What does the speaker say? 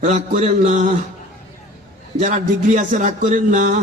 রাগ করেন না, যারা ডিগ্রি আছে রাগ করেন না।